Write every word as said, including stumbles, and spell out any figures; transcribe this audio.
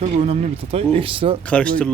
Bu önemli bir detay. Bu Ekstra karıştırılan.